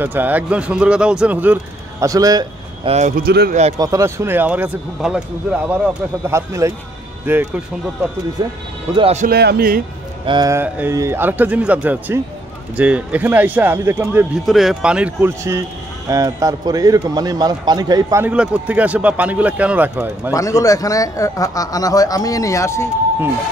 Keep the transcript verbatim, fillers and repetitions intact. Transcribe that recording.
আচ্ছা, একদম সুন্দর কথা বলছেন হুজুর। আসলে হুজুরের কথাটা শুনে আমার কাছে খুব ভালো লাগছে। হুজুর আবারও আপনার সাথে হাত মিলাই যে খুব সুন্দর তথ্য দিছে হুজুর। আসলে আমি এই আরেকটা জিনিস জানতে চাচ্ছি যে এখানে আইসা আমি দেখলাম যে ভিতরে পানির কলসি, তারপরে এরকম মানে মানুষ পানি খায়, এই পানিগুলো কোত্থেকে আসে বা পানিগুলো কেন রাখা হয়? মানে পানিগুলো এখানে আনা হয়, আমি নিয়ে আসি।